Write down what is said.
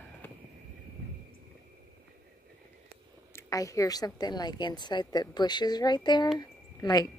I hear something like inside the bushes right there, like